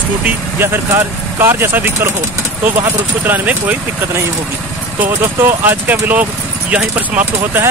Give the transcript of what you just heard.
Scooty या फिर car जैसा व्हीकल हो तो वहाँ पर उसको चलाने में कोई दिक्कत नहीं होगी। तो दोस्तों आज का व्लॉग यहीं पर समाप्त होता है।